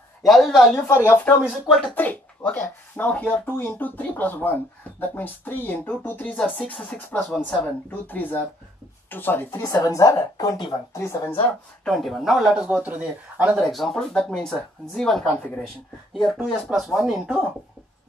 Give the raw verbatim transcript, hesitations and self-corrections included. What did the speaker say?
L value for F term is equal to three. Okay, now here two into three plus one, that means three into two threes are six, six plus one seven, two threes are two, sorry, three sevens are twenty-one, three sevens are twenty-one. Now let us go through the another example, that means uh, Z one configuration. Here two S plus one into